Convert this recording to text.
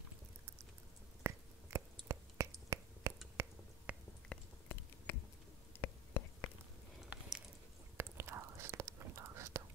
Closed, closed.